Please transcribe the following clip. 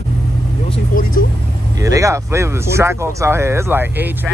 You don't see 42? Yeah, they got flavors. Trackhawks out here. It's like 8.